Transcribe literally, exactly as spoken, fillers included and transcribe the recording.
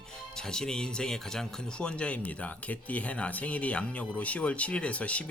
자신의 인생의 가장 큰 후원자입니다. 개띠 해나, 생일이 양력으로 시월 칠일에서 십일.